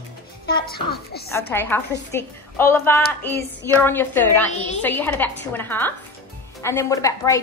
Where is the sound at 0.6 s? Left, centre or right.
Left.